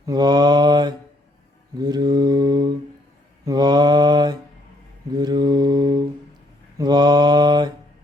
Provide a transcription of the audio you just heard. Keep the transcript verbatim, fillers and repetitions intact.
Waheguru Waheguru Waheguru.